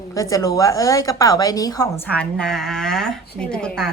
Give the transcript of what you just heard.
เพื่อจะรู้ว่า เอ้ยกระเป๋าใบนี้ของฉันนะ มีตุ๊กตา